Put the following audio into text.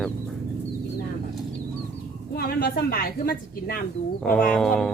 กินน้ำ งัวมันบ่สำบายคือมันจะกินน้ำดูเพราะว่างัวมัน